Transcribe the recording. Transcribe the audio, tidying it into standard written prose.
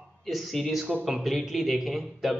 इस सीरीज़ को कम्प्लीटली देखें तभी।